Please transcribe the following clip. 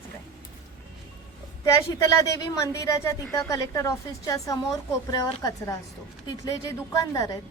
त्या शीतलादेवी मंदिराच्या तिथं कलेक्टर ऑफिसच्या समोर कोपऱ्यावर कचरा असतो. तिथले जे दुकानदार आहेत.